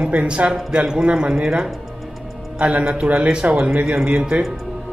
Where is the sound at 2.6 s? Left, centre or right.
Centre.